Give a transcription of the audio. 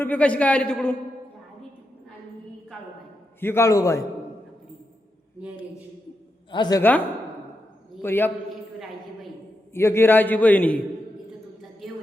रुपये कशी काय आली तिकडून? आली तिकडून आणि काळूबाई. ही काळूबाई. आपली नेऱ्याची. असं का? पण या एक रायची बहीण. एक रायची बहीण ही. तिथं तुमचा देव.